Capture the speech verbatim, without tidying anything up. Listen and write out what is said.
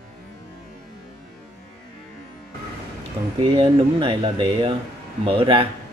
Còn cái núm này là để mở ra.